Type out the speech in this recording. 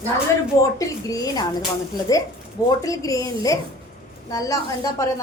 നല്ലൊരു bottle green ആണ് ഇത് വന്നിട്ടുള്ളത്. ബോട്ടിൽ ഗ്രീനിൽ നല്ല എന്താ പറയുക.